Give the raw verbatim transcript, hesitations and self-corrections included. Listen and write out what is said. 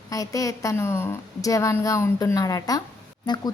అయితే తను జవాన్గా ఉంటున్నాడట. నాకు.